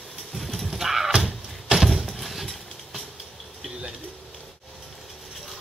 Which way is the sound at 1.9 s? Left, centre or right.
Centre.